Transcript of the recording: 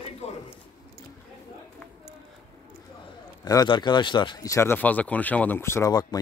Evet arkadaşlar, içeride fazla konuşamadım, kusura bakmayın.